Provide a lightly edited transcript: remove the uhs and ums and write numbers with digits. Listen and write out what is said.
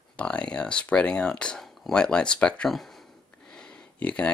By spreading out white light spectrum, you can